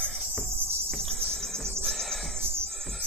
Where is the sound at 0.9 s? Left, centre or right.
Centre.